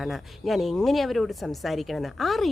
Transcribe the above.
ഞാൻ എങ്ങനെ അവരോട് സംസാരിക്കണമെന്ന്. ആ.